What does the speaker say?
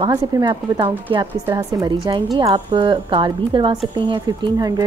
वहाँ से फिर मैं आपको बताऊँगी कि आप किस तरह से मरी जाएंगे। आप कार भी करवा सकते हैं। 1500।